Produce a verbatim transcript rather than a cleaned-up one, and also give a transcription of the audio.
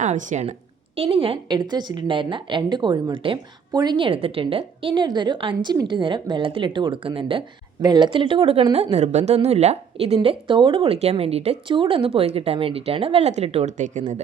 ആവശ്യമാണ്. ഇനി ഞാൻ എടുത്തു വെച്ചിട്ടുണ്ടായിരുന്ന രണ്ട് കോഴിമുട്ടയും പുഴുങ്ങിയെടുത്തിട്ടുണ്ട്. ഇനി ഇതൊരു അഞ്ച് മിനിറ്റ് നേരം വെള്ളത്തിലിട്ട് കൊടുക്കുന്നുണ്ട്. വെള്ളത്തിലിട്ട് കൊടുക്കണമെന്ന് നിർബന്ധമൊന്നുമില്ല. ഇതിന്റെ തോട് പൊളിക്കാൻ വേണ്ടിയിട്ട്, ചൂടൊന്ന് പോയി കിട്ടാൻ വേണ്ടിയിട്ടാണ് വെള്ളത്തിലിട്ട് കൊടുത്തേക്കുന്നത്.